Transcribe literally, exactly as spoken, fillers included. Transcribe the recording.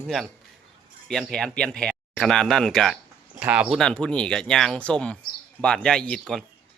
เฮือน เปลี่ยนแผนเปลี่ยนแผนขนาดนั้นกะถ้าผู้นั้นผู้นี้ก็ย่างส้มบ้านยายอีดก่อน